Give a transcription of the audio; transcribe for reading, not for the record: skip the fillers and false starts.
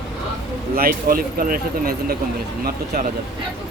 Light olive কালারের সাথে magenta combination, মাত্র 4000।